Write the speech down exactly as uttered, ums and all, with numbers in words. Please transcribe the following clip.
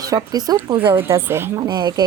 সব কিছু পূজা হইতাছে, মানে একে।